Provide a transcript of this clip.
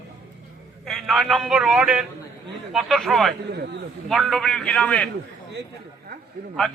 এই 9 নম্বর ওয়ার্ডের পথসভায় মন্ডবিল গ্রামের।